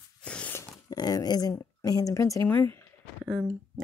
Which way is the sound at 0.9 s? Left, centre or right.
Left.